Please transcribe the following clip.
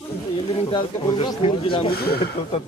50 mingtalik qo'yilgan, to'g'ri keladimi?